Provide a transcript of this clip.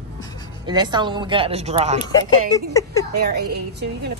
And that's the only one we got is dry. Okay. They are $8.82. You're gonna